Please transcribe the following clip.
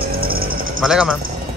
Malaika ma'am.